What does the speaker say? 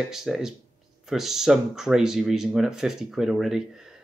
that is, for some crazy reason, going up 50 quid already.